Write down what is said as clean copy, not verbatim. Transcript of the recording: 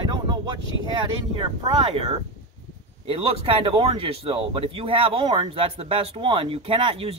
I don't know what she had in here prior. It looks kind of orangish though, but if you have orange, that's the best one. You cannot use